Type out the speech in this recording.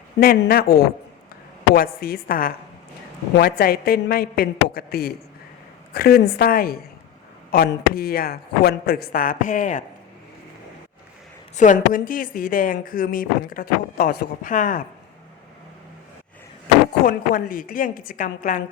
แน่นหน้าอก ปวดศีรษะ หัวใจเต้นไม่เป็นปกติ คลื่นไส้ อ่อนเพลีย ควรปรึกษาแพทย์ ส่วนพื้นที่สีแดงคือมีผลกระทบต่อสุขภาพ ทุกคนควรหลีกเลี่ยงกิจกรรมกลาง